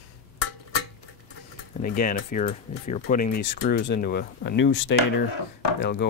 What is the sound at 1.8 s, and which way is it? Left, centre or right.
Speech, centre.